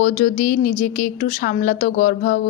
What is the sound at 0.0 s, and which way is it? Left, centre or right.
A woman's voice, left.